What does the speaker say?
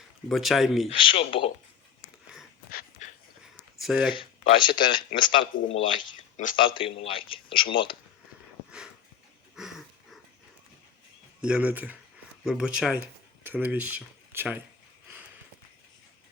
Бо чай мій. Що бо? Це як. Бачите, не ставте йому лайки. Не ставте йому лайки. Жмот. Я не те. Ну бо чай. Це навіщо? Чай.